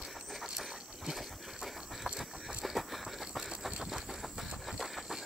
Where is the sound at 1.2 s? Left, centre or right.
Centre.